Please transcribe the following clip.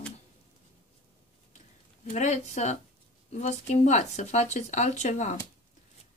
Vreți să vă schimbați, să faceți altceva.